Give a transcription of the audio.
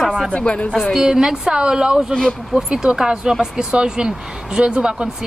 Madanm. Paske nèg sa yo lè ou jwenn yo pou pwofite okazyon, paske sa w jwenn jodi ou pa konn si.